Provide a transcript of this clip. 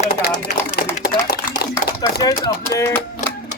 हार्दिक शुभेच्छा. तसेच आपले.